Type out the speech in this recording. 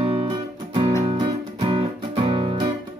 (no speech)